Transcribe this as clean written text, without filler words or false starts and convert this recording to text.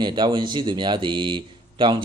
တာဝန်ရှိသူများသည် တောင်